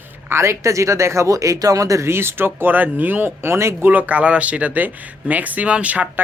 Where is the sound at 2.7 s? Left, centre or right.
Right.